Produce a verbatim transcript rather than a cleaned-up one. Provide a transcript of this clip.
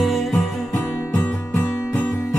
(no speech)